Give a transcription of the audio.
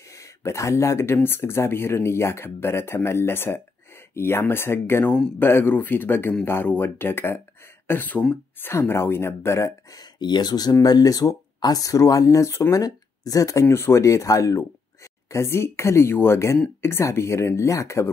በታላቅ ድምፅ እግዚአብሔርን እያከበረ ተመለሰ። እያመሰገነውም በእግሩ ፊት በግንባሩ ወደቀ። እርሱም ሳምራዊ ነበረ። ኢየሱስም መልሶ 10ሩ አልነጹምን? ዘጠኙስ ወዴት አሉ? ከዚህ ከልዩ ወገን እግዚአብሔርን ሊያከብሩ